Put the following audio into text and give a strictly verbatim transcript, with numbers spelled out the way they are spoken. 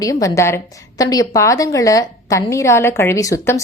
வந்தாரு. தன்னுடைய பாதங்களை தண்ணீரால கழுவி சுத்தம்.